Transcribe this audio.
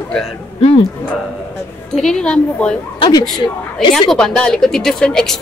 कुराहरू। धेरै नै राम्रो भयो। यहाँको भन्दा अलिकति डिफ्रेन्ट।